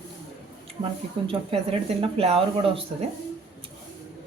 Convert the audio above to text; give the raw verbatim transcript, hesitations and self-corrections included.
మనకి కొంచెం పెసరట్టు తిన్న ఫ్లేవర్ కూడా వస్తుంది.